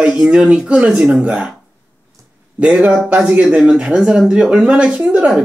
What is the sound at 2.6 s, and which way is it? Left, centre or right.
Speech, centre.